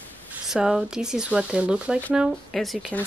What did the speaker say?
So this is what they look like now. As you can